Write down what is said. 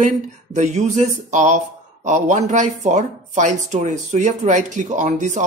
The uses of OneDrive for file storage. So you have to right click on this.